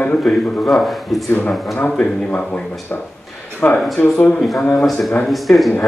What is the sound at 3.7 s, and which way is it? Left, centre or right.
A man's voice, centre.